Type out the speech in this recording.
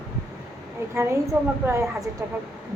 এখানেই তো আমার প্রায় 1000 টাকা।